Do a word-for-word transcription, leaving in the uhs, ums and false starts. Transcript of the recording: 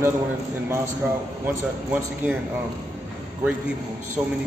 Another one in, in Moscow. Once, I, once again, um, great people. So many.